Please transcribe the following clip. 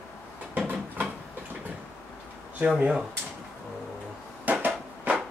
수염이요.